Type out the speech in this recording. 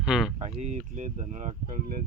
काही इथले धनळाकडले.